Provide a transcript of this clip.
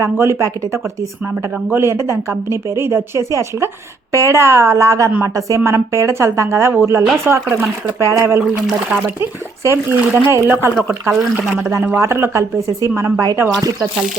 Rangoli packet అయితే ఒకటి తీసుకున్నాను అనమాట. రంగోలీ అంటే దాని కంపెనీ పేరు. ఇది వచ్చేసి యాక్చువల్గా పేడ లాగా అనమాట. సేమ్ మనం పేడ చల్లుతాం కదా ఊర్లలో, సో అక్కడ మనకి ఇక్కడ పేడ అవైలబుల్ ఉండదు కాబట్టి సేమ్ ఈ విధంగా ఎల్లో కలర్ ఒకటి కలర్ ఉంటుంది అనమాట. దాన్ని వాటర్లో కలిపేసేసి మనం బయట వాకిట్లో చల్లితే.